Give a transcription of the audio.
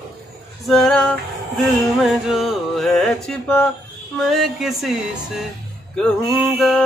जरा दिल में जो है छिपा मैं किसी से कहूँगा।